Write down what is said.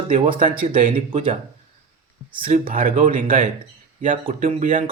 देवस्थानची दैनिक पूजा श्री भार्गव लिंगायत या कुटुंबियांकडून.